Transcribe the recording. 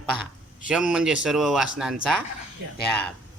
पहा, शम म्हणजे सर्व वासनांचा त्याग.